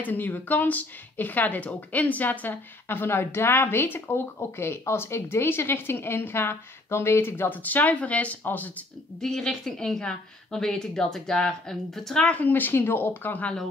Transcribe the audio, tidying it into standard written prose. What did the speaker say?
Een nieuwe kans. Ik ga dit ook inzetten. En vanuit daar weet ik ook, oké, als ik deze richting inga, dan weet ik dat het zuiver is. Als het die richting inga, dan weet ik dat ik daar een vertraging misschien door op kan gaan lopen.